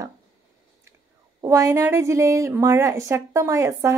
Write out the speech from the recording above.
വയനാട് ജില്ലയിൽ മഴ ശക്തമായ.